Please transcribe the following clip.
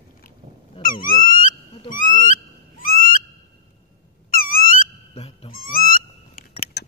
That don't work. That don't work. That don't work.